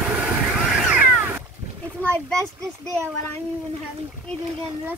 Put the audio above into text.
It's my bestest day ever. I'm even having idli and.